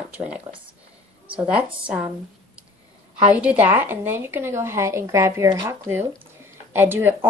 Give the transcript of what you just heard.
to a necklace. So that's how you do that. And then you're going to go ahead and grab your hot glue and do it.